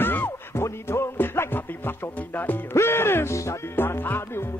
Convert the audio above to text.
Money down like a big flash up in the ear. Hear this. In the dance hall music.